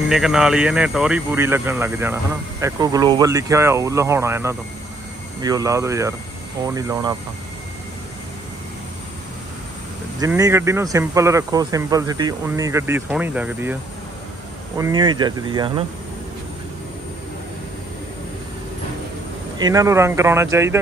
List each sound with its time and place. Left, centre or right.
0.1 s speech: centre
10.2 s speech: centre
14.8 s speech: centre
19.6 s speech: centre